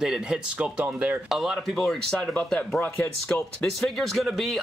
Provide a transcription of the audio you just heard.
Updated head sculpt on there. A lot of people are excited about that Brock head sculpt. This figure is going to be